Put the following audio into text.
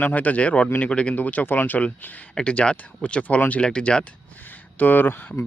হয়তো যে রড মিনিকোটি কিন্তু উচ্চ ফলনশীল একটি জাত, উচ্চ ফলনশীল একটি জাত। তো।